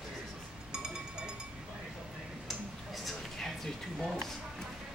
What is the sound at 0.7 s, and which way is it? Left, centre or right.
Music, centre.